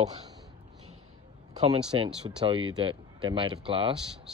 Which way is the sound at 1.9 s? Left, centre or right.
Centre.